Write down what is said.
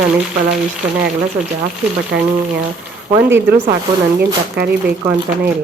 ನನಗೆ ಪಲಾವ್ ಇಷ್ಟನೇ ಆಗಲ್ಲ. ಸೊ ಜಾಸ್ತಿ ಬಟಾಣಿ ಒಂದಿದ್ರೂ ಸಾಕು, ನನಗೇನು ತರಕಾರಿ ಬೇಕು ಅಂತಲೇ ಇಲ್ಲ.